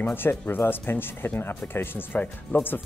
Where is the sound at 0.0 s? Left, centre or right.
Left.